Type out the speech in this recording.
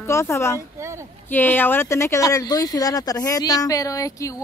Cosa va. Que ahora tenés que dar el dulce y dar la tarjeta. Sí, pero es que igual.